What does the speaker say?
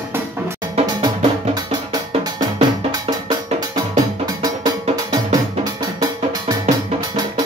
(no speech)